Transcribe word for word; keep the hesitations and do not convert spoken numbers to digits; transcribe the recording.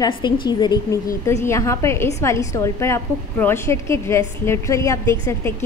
Interesting चीज़ें देखने की। तो जी यहाँ पर इस वाली स्टॉल पर आपको क्रोशेट के ड्रेस लिटरली आप देख सकते हैं।